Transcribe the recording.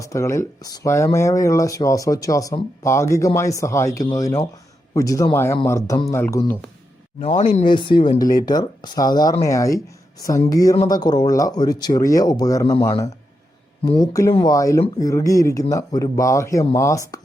അവസ്ഥകളിൽ സ്വയമേവയുള്ള ശ്വാസോച്ഛ്വാസം ഭാഗികമായി സഹായിക്കുന്നതിനോ ഉചിതമായ മർദ്ദം നൽകുന്നു. Non invasive ventilator സാധാരണയായി സങ്കീർണത കുറവുള്ള ഒരു ചെറിയ ഉപകരണമാണ്. മൂക്കിലും വായിലും ഇറുകിയിരിക്കുന്ന ഒരു ബാഹ്യ മാസ്ക്.